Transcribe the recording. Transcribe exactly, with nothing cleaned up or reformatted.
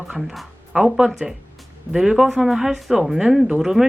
한다. 아홉 번째, 늙어서는 할 수 없는 노름을.